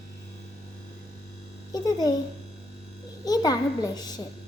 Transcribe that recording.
ഇതാണ് ബ്ലഷ്.